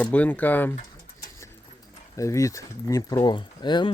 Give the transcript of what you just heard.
Драбинка від Дніпро М.